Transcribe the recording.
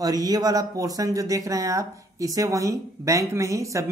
और ये वाला पोर्शन जो देख रहे हैं आप, इसे वहीं बैंक में ही सबमिट।